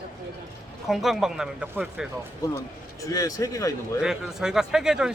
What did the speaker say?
건강박람회입니다. 코엑스에서. 그러면 주에 세 개가 있는 거예요? 네, 그래서 저희가 3개.